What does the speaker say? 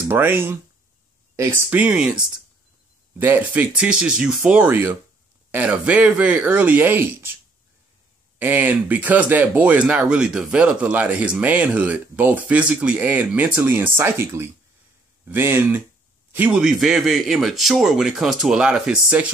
Brain experienced that fictitious euphoria at a very, very early age. And because that boy is not really developed a lot of his manhood, both physically and mentally and psychically, then he will be very, very immature when it comes to a lot of his sexual